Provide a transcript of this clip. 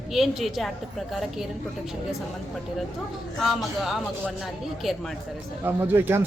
ಏನು JJ act ಪ್ರಕಾರ care and ಪ್ರೊಟೆಕ್ಷನ್ಗೆ ಸಂಬಂಧಪಟ್ಟಿರೋದು ಆ ಮಗುವನ್ನು ಅಲ್ಲಿ ಕೇರ್ ಮಾಡ್ತಾರೆ ಸರ್. ಆ ಮದುವೆ ಕ್ಯಾನ್ಸಲ್.